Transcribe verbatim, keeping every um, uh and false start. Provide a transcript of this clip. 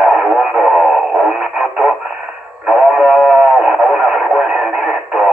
Segundo, un minuto. Nos vamos a una frecuencia en directo.